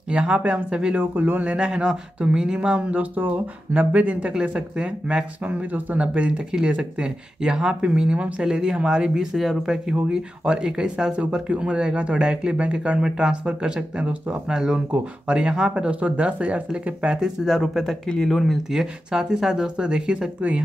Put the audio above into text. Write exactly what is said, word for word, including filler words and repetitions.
यहाँ पे हम सभी लोगों को लोन लेना है ना तो मिनिमम दोस्तों नब्बे दिन तक ले सकते हैं, मैक्सिमम भी दोस्तों नब्बे दिन तक ही ले सकते हैं। यहाँ पे मिनिमम सैलरी हमारी बीस हज़ार रुपये की होगी और इक्कीस साल से ऊपर की उम्र रहेगा तो directly bank account में ट्रांसफ़र कर सकते हैं दोस्तों अपना लोन को। और यहाँ पे दोस्तों दस हज़ार से लेकर पैंतीस हज़ार रुपये तक के लिए लोन मिलती है। साथ ही साथ दोस्तों देख ही सकते हो।